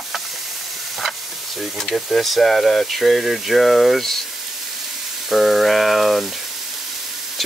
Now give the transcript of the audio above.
So you can get this at Trader Joe's for around.